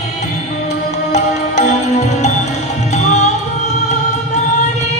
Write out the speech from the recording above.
ভবদ্বারে।